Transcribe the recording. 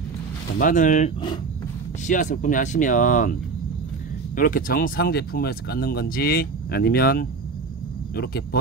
마늘 씨앗을 구매하시면 이렇게 정상 제품에서 깎는 건지 아니면 이렇게.